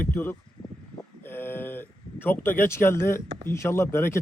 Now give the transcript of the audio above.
Bekliyorduk. Çok da geç geldi. İnşallah bereket.